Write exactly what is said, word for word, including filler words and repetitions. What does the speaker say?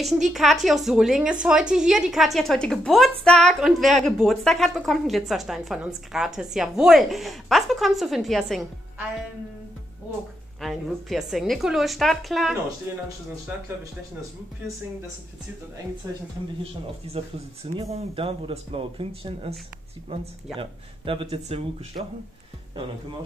Die Kathi aus Solingen ist heute hier. Die Kathi hat heute Geburtstag und wer Geburtstag hat, bekommt einen Glitzerstein von uns gratis. Jawohl. Was bekommst du für ein Piercing? Ein Rook. Ein Rook-Piercing. Nicolo ist startklar. Genau, stehe den Anschluss und startklar. Wir stechen das Rook-Piercing. Desinfiziert und eingezeichnet haben wir hier schon auf dieser Positionierung. Da, wo das blaue Pünktchen ist, sieht man's? Ja. Ja. Da wird jetzt der Rook gestochen. Ja, und dann können wir auch